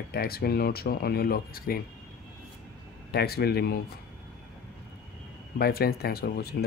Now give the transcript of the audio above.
Tags will not show on your lock screen. Tags will remove. Bye friends, thanks for watching the